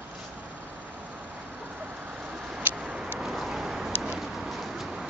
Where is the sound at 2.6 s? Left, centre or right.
Centre.